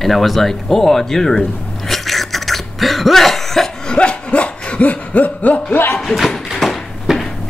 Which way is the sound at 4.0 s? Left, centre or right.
Left.